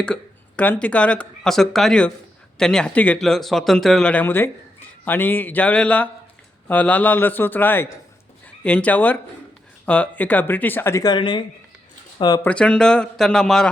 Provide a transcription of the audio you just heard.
एक क्रांतिकारक असं कार्य त्यांनी हाती घेतलं स्वातंत्र्य लढ्यामध्ये. आणि ज्यावेळेला लाला लजपत राय यांच्यावर एका ब्रिटिश अधिकाऱ्याने प्रचंड त्यांना मार.